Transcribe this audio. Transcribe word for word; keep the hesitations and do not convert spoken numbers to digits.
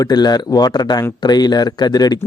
Tiller, water tank, trailer, கதிரடி.